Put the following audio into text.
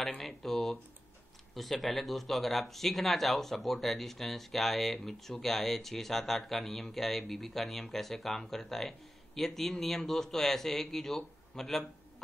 बारे में। तो उससे पहले दोस्तों अगर आप सीखना चाहो सपोर्ट रेजिस्टेंस क्या है, मित्सु क्या है, 6 7 8 का नियम क्या है, बीबी का नियम कैसे काम करता है, ये तीन नियम दोस्तों ऐसे है कि जो मतलब